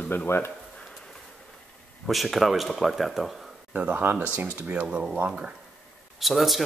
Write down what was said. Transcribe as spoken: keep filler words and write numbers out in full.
Been wet. Wish it could always look like that though. Though the Honda seems to be a little longer. So that's gonna